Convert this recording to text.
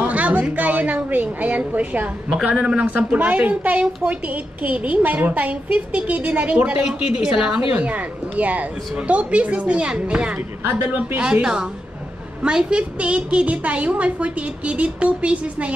Abot kaya ng ring. Ayan po siya. Magkano naman ang sample, ate? Mayroon tayong 48 KD, mayroon tayong 50 KD na ring. 48 KD, isa lang yun. Yan. Yes. Two pieces na yan. Ayan. Ah, dalawang pieces. Eto. May 58 KD tayo, may 48 KD, two pieces na yan.